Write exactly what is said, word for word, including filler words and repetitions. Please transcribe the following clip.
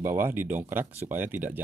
Bawah didongkrak supaya tidak jatuh.